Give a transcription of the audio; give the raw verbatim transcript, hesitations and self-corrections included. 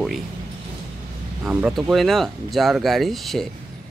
করি, আমরা তো করি না, যার গাড়ি সে।